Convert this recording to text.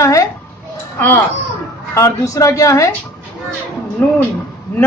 है? आ। और दूसरा क्या है? नून। न।